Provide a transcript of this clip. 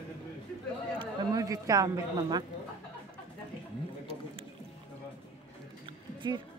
Moet je staan met mama. Hier.